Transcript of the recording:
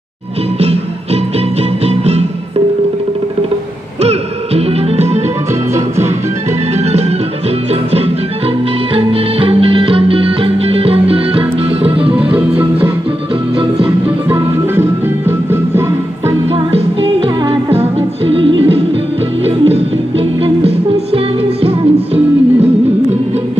繁华的夜都市，眼光相相惜。